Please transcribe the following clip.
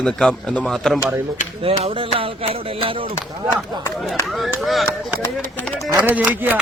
നിൽക്കാം എന്ന് മാത്രം പറയുന്നു. അവിടെയുള്ള ആൾക്കാരോട് എല്ലാവരോടും ആരാ ജയിക്കുക?